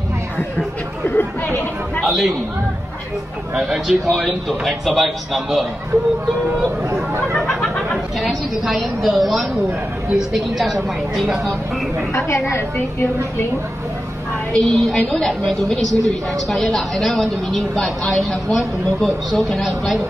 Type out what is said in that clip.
Aling, I actually call in to Exabytes number. Can I speak to Kyan, the one who is taking charge of my paying account? How can I assist you, Miss Ling? I know that my domain is going to be expired lah, and I want to renew, but I have one promo code, so can I apply the